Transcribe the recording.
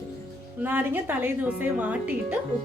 നാരങ്ങ തലേ ദിവസേ വാട്ടിയിട്ട്.